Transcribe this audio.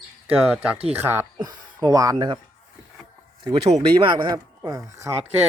ก็จากที่ขาดเมื่อวานนะครับ ถือว่าโชคดีมากนะครับขาดแค่